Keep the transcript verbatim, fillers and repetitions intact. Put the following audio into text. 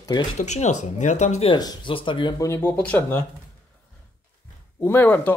To ja ci to przyniosę. Ja tam, wiesz, zostawiłem, bo nie było potrzebne. Umyłem to.